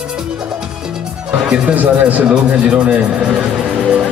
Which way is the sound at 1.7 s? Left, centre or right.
Right.